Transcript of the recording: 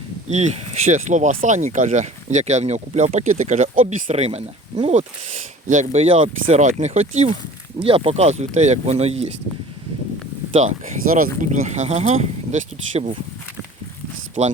І ще слова Сані, каже, як я в нього купляв пакети, каже, обісри мене. Ну от, якби я обсирати не хотів, я показую те, як воно є. Так, зараз буду. Ага, десь тут ще був з.